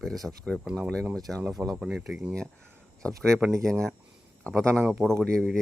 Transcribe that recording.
பேர் சப்ஸ்கிரைப் பண்ணாமலே நம்ம சேனலை ஃபாலோ பண்ணிகிட்ருக்கீங்க. சப்ஸ்கிரைப் பண்ணிக்கோங்க. அப்போ தான் நாங்கள் போடக்கூடிய வீடியோ.